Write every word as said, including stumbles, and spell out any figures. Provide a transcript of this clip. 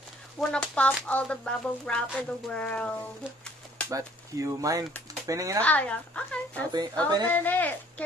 Wanna pop all the bubble wrap in the world. But you mind opening it up? Ah, yeah. Okay. Let's Open- open open it.